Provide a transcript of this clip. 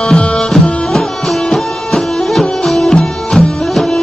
(no speech)